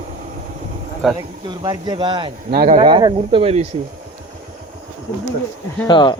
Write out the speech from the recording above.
না কাকা, ঘুরতে পারিছি। হ্যাঁ।